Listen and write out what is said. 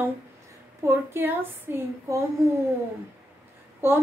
Porque assim, como